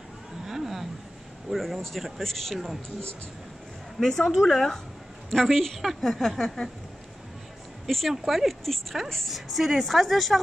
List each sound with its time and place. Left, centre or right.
0.5 s a sound: centre
1.5 s a woman's voice: centre
4.0 s a woman's voice: centre
5.8 s a woman's voice: centre
7.8 s a woman's voice: centre